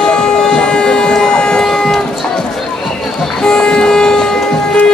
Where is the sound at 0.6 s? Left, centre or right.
Left.